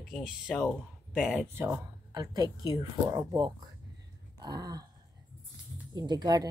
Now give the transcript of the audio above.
Looking so bad, so I'll take you for a walk in the garden.